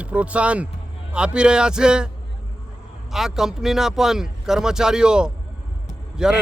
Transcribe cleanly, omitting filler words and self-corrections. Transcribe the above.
પ્રોત્સાહન આપી રહ્યા છે. આ કંપનીના પણ કર્મચારીઓ જ્યારે